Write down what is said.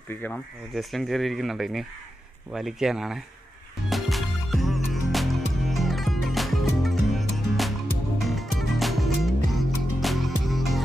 പ്പിക്കണം. ജസ്ലിൻ കയറിയിരിക്കുന്നുണ്ട്, ഇനി വലിക്കാനാണ്.